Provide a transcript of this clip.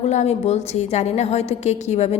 আমি বলছি, জানি না হয়তো কে কীভাবে।